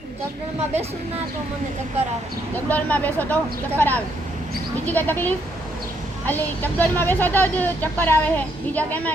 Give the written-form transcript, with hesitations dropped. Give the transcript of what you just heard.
ચકડોળમાં બેસું ના તો મને ચક્કર આવે. ચકડોળમાં બેસો તો ચક્કર આવે. બીજી કઈ તકલીફ? ખાલી ચકડોળમાં બેસો તો જ ચક્કર આવે છે, બીજા કેમાં?